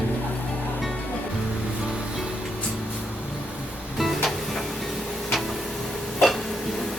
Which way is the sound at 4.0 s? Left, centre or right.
Centre.